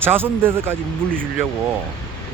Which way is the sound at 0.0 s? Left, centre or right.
Centre.